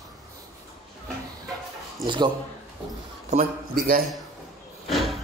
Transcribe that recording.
Let's go. Come on, big guy.